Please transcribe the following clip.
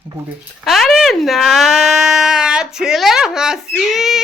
আরে না, ছেলের হাসি।